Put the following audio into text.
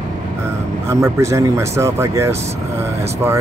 I'm representing myself, I guess, as far